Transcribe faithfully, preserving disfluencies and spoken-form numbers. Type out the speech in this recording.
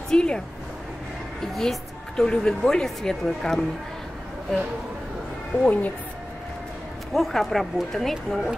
Стиля есть, кто любит более светлые камни, э, оникс. Плохо обработанный, но